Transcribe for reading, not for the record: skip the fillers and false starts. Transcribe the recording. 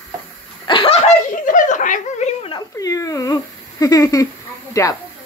She says hi for me, but not for you. Dab.